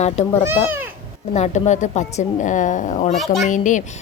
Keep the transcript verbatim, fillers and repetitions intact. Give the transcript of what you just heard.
നാട്ടിൻപുറത്ത് നാട്ടിൻപുറത്ത് പച്ച ഉണക്കമീന്റെയും.